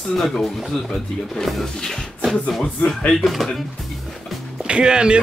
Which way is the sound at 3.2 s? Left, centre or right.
Centre.